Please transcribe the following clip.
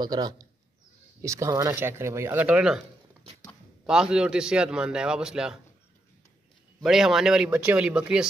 बकरा, इसका हवाना चेक करें भाई। अगर टोरे ना पास जोड़ती सेहतमंद है, वापस लिया। बड़े हवाने वाली बच्चे वाली बकरी है।